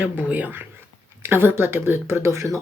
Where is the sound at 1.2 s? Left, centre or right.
Right.